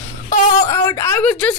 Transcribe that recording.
Oh, I was just